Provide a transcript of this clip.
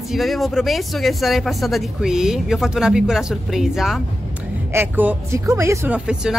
Vi avevo promesso che sarei passata di qui, vi ho fatto una piccola sorpresa. Ecco, siccome io sono affezionata